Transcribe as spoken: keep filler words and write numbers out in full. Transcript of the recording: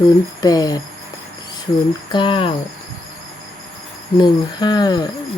ศูนย์แปด ศูนย์เก้า หนึ่งห้า